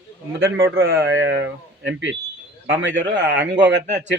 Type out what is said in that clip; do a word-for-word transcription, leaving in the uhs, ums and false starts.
ಮುದ್ದನ್ಗೌಡ್ರು M P ಬಾಮೈದವರು ಹಂಗೆ ಹೋಗೋದನ್ನ.